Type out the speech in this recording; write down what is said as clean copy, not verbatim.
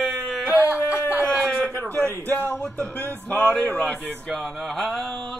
She's like at a rave. Get down with the business. Party rock is gonna house.